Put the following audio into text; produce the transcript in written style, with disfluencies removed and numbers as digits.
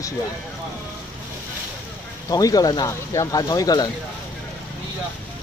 起啊，同一个人啊，两盘同一个人。